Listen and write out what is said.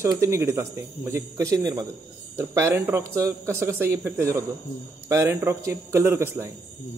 कशावरती निगडीत असते, म्हणजे कसे निर्माण होतात? तर पॅरेंट रॉकचं कसं कसं इफेक्ट त्याच्यावर होतो, पॅरेंट रॉकचे कलर कसला आहे.